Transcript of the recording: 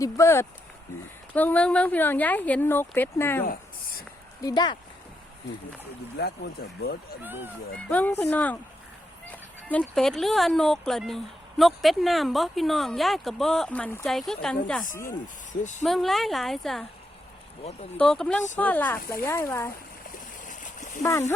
The bird. เบิ่งเบิ่งเบิ่งพี่น้องยายเห็นนกเป็ดน้ำ Ducks. The duck. The black ones are bird and those are เบิ่งพี่น้อง มันเป็ดหรือว่านกล่ะนี่ นกเป็ดน้ำบ่พี่น้องยายก็บ่มั่นใจคือกันจ้ะ See any fish? เมืองหลายหลายๆจ้ะ What are โตกำลังพ่อลาบละยายว่า บ้าน